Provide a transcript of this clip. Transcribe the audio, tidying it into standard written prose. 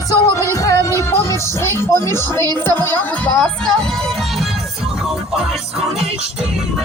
Цього мені треба мій помічник, помічниця моя, будь ласка.